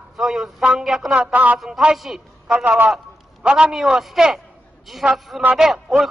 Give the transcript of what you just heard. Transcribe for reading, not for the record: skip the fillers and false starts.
そういう残虐な弾圧に対し、彼らは我が身を捨て自殺まで追い